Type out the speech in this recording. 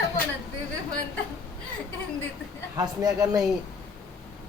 म्हणत बीबी म्हणतात हिंदीत. हसण्या का नाही.